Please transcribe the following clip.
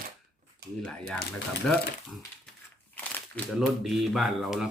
มีหลายอย่างนะครับเด้อ มีแต่รสดีบ้านเรานะ